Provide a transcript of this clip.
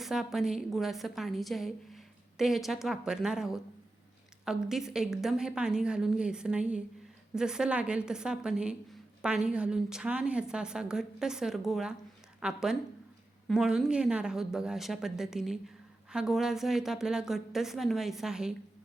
आपण हे गुळाचं पाणी जे आहे ते ह्याच्यात वापरणार आहोत. अगदीच एकदम हे पाणी घालून घ्यायचं नाही आहे, जसं लागेल तसं आपण हे पाणी घालून छान ह्याचा असा घट्टसर गोळा आपण मळून घेणार आहोत. बघा अशा पद्धतीने हा गोळा जो आहे तो आपल्याला घट्टच बनवायचा आहे.